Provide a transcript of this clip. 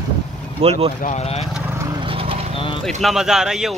बोल बोल। मजा आ रहा है। इतना मज़ा आ रहा है ये।